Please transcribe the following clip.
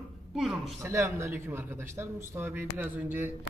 Buyurun usta. Selamünaleyküm arkadaşlar. Mustafa Bey biraz önce